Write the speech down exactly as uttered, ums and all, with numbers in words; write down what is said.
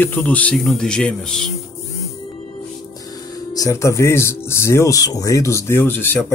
Mito do signo de Gêmeos. Certa vez, Zeus, o rei dos deuses, se